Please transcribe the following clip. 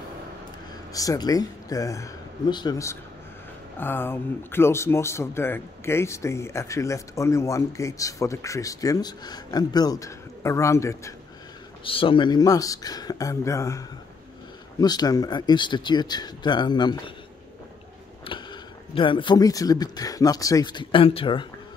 Sadly, the Muslims closed most of the gates. They actually left only one gate for the Christians and built around it so many mosques and Muslim institute. Then for me it's a little bit not safe to enter.